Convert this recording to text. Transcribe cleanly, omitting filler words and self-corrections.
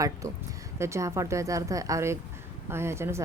फाटतो. तर चहा फाटतो याचा अर्थ आरोग्य ह्याच्यानुसार.